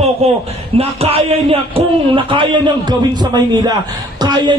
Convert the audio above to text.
Ko na kaya niya, kung nakaya niyang gawin sa Maynila, kaya.